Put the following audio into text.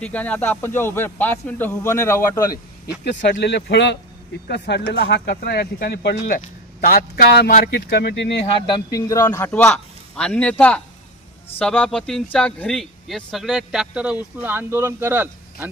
ठिकाणी आता आपण जेव्हा उभे 5 मिनिटं उभं नाही राहू वाटू, इतके सडलेले फळं, इतका सडलेला हा कचरा या ठिकाणी पडलेला आहे. तात्काळ मार्केट कमिटीने हा डम्पिंग ग्राउंड हटवा, अन्यथा सभापतींच्या घरी हे सगळे ट्रॅक्टर उचलून आंदोलन करल. आणि.